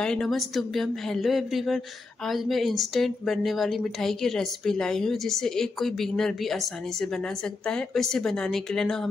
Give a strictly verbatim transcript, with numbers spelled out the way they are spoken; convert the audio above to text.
नमस्तुभ्यम। Hello everyone, आज मैं instant बनने वाली मिठाई की रेसिपी लाई हूँ जिसे एक कोई बिगनर भी आसानी से बना सकता है। और इसे बनाने के लिए ना।